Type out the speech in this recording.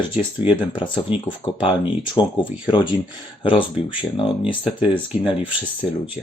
41 pracowników kopalni i członków ich rodzin rozbił się. No niestety zginęli wszyscy ludzie.